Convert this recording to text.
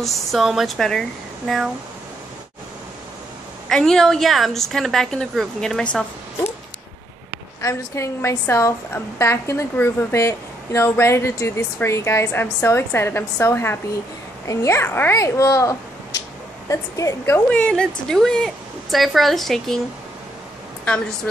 So much better now. And you know, yeah, I'm just kind of back in the groove. I'm getting myself, ooh, I'm just getting myself back in the groove of it, you know, ready to do this for you guys. I'm so excited. I'm so happy. And yeah, all right, well, let's get going. Let's do it. Sorry for all the shaking. I'm just really